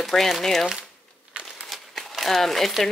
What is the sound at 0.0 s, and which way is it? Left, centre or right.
Speech, centre.